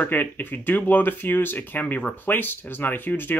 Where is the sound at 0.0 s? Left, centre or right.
Left.